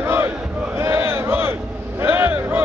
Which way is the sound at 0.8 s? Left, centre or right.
Right.